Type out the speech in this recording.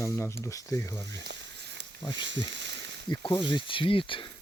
У нас достигла вже. Бачите, і козий цвіт.